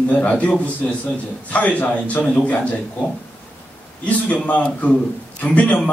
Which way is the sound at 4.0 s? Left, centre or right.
Left.